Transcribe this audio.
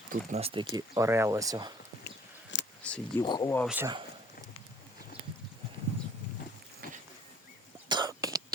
Тут у нас такий орел ось сидів, ховався. Так.